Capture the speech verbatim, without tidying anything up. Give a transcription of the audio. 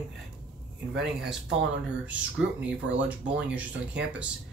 In Reading has fallen under scrutiny for alleged bullying issues on campus.